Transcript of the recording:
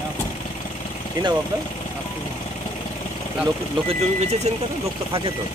কি নাম আপনার? লোকের জমি বেচেছেন কেন? লোক তো থাকে তো।